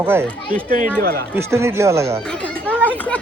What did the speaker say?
काय? Piston इडलीवाला. Piston इडलीवाला का?